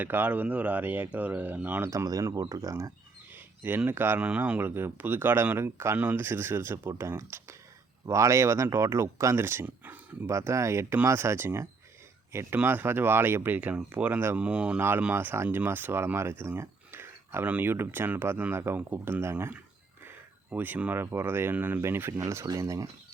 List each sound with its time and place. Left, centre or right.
0.0 s speech: right
1.9 s speech: right
3.3 s a sound: right
3.8 s speech: right
4.3 s speech: centre; by 9.6 s right
9.6 s speech: right
10.2 s speech: right; by 14.8 s centre
14.8 s speech: right
20.1 s a sound: right
21.0 s speech: right